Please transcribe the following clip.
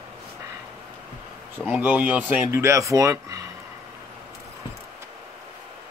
So I'm gonna go, you know what I'm saying, do that for him.